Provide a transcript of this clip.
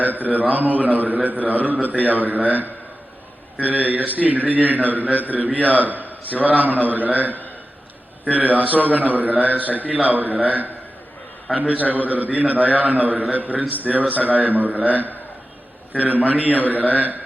திரு ராம்மோகன் அவர்களே, திரு அருள்பத்தையா அவர்களே, திரு ST Nedunchezhiyan அவர்களே, திரு VR Sivaraman அவர்களே, திரு அசோகன் அவர்களே, ஷக்கீலா அவர்களே, அன்பு சகோதரர் தீன தயாளன் அவர்களே, பிரின்ஸ் தேவசகாயம் அவர்களே, திரு மணி அவர்களே,